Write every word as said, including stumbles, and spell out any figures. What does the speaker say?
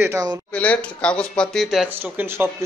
এটা হলো প্লেট, কাগজপাতি, ট্যাক্স টোকেন সব।